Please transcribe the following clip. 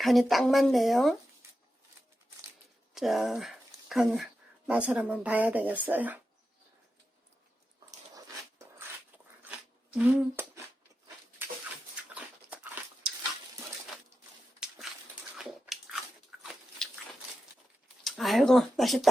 간이 딱 맞네요. 자, 간 맛을 한번 봐야 되겠어요. 아이고, 맛있다.